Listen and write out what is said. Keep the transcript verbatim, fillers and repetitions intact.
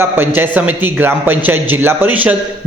पंचायत समिती, ग्रामपंचायत, जिल्हा परिषद.